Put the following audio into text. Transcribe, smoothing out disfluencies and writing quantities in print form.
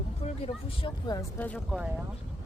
몸풀기로 푸시업 연습해줄 거예요.